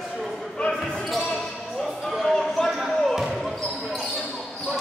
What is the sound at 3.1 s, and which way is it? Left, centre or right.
Basketball bounce, centre.